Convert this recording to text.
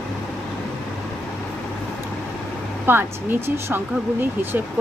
5, নিচের সংখ্যাগুলি হিসেব।